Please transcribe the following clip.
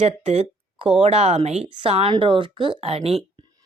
நெஞ்சத்துக் கோடாமை சான்றோர்க்கு அணி.